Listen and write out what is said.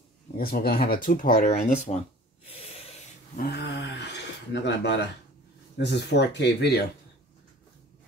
I guess we're gonna have a two-parter on this one. I'm not gonna bother. This is 4K video.